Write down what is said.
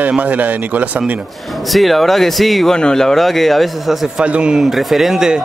Además de la de Nicolás Sandino. Sí, la verdad que sí, bueno, la verdad que a veces hace falta un referente.